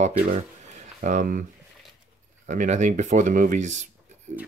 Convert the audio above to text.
Popular. I mean, I think before the movies,